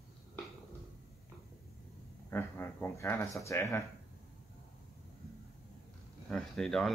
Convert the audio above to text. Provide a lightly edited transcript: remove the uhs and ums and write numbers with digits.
Còn khá là sạch sẽ ha. Thì đó.